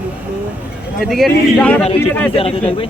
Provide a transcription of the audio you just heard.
এদিকে। রয়েছে টিম চালাতে থাকবে।